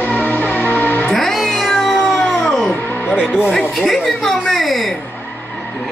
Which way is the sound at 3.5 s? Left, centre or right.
Centre.